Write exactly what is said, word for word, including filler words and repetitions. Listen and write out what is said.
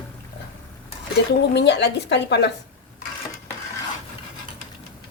Kita tunggu minyak lagi sekali panas.